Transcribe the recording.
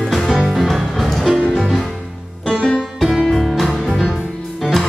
(no speech)